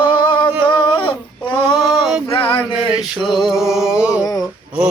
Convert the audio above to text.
গো ও প্রাণের।